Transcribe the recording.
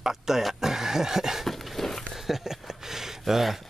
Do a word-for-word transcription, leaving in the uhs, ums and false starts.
Like that. uh,